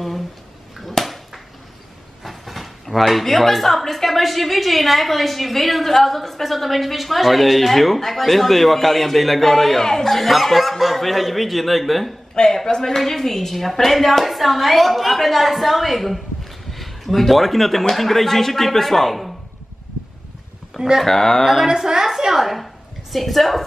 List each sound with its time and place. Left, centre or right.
0.7 s a sound: centre
2.2 s speech: centre
10.1 s speech: centre
12.6 s a woman's voice: centre
12.9 s speech: centre
21.0 s speech: centre
21.6 s a woman's voice: right
22.3 s a woman's voice: centre